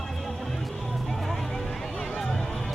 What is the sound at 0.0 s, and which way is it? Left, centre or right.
Music, centre.